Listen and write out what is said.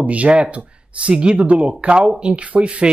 Objeto seguido do local em que foi feito.